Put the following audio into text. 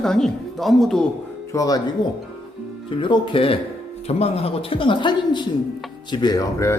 채광이 너무도 좋아가지고 지금 이렇게 전망하고 채광을 살린 집이에요.